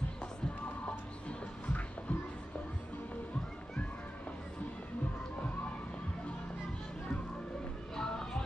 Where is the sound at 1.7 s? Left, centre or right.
Left.